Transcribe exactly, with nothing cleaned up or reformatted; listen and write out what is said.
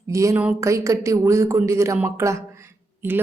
ಏನೋ ಕೈ ಕಟ್ಟಿ ಉಳಿದುಕೊಂಡಿದ್ದೀರ ಮಕ್ಕಳ. ಇಲ್ಲ.